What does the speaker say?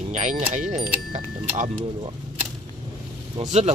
Nháy nháy này, cắt ầm ầm luôn đúng không ạ? Nó rất là.